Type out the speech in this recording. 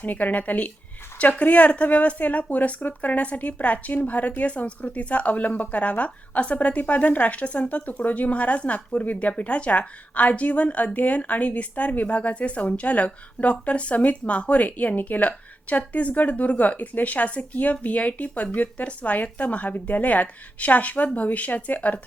करण्यात आली. चक्रीय अर्थव्यवस्थेला पुरस्कृत करण्यासाठी प्राचीन भारतीय संस्कृतीचा अवलंब करावा, असं प्रतिपादन राष्ट्रसंत तुकडोजी महाराज नागपूर विद्यापीठाच्या आजीवन अध्ययन आणि विस्तार विभागाचे संचालक डॉक्टर समित माहोरे यांनी केलं. छत्तीसगड दुर्ग इथले शासकीय व्हीआयटी पदव्युत्तर स्वायत्त महाविद्यालयात शाश्वत भविष्याचे अर्थ.